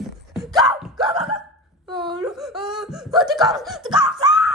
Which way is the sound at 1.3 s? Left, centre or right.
Centre.